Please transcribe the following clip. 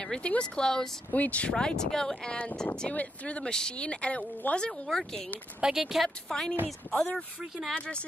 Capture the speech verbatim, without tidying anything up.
Everything was closed. We tried to go and do it through the machine and it wasn't working. Like, it kept finding these other freaking addresses.